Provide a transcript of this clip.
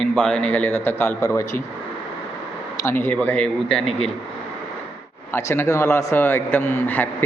बाळं निघाले आता काल परवाची. आणि हे बघा, हे उद्या निघेल. अचानकच मला असं एकदम हॅप्पी.